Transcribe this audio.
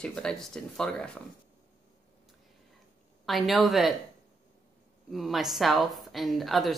To, but I just didn't photograph them. I know that myself and others